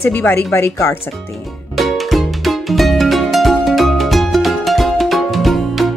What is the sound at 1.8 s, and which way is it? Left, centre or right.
Music, centre.